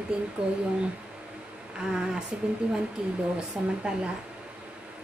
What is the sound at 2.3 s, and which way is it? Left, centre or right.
A woman's voice, centre.